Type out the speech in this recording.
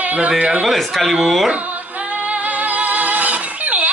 La de algo de Excalibur.